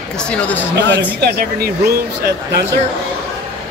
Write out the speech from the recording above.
Casino, this is nuts. No, but if you guys ever need rooms at Thunder,